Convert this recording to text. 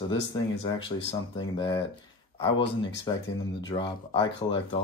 So this thing is actually something that I wasn't expecting them to drop. I collect all